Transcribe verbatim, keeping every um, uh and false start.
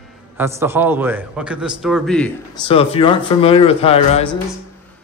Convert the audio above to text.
That's the hallway. What could this door be? So if you aren't familiar with high rises,